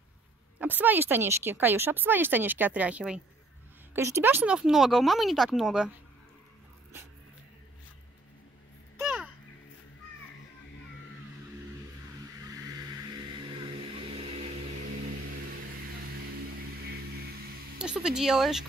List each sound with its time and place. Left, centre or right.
0.6 s speech: centre
8.9 s babbling: centre
12.4 s vehicle: centre
16.8 s a sound: right
17.7 s speech: centre